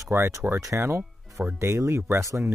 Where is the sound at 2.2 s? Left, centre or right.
Right.